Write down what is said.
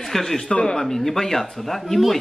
Скажи, что маме, не бояться, да? Не бойся.